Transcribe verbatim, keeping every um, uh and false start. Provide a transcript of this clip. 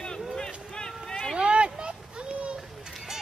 Come on.